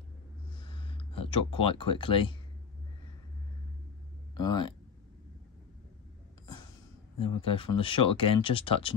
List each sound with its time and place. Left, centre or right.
0.6 s a sound: centre
4.4 s speech: centre
7.4 s speech: centre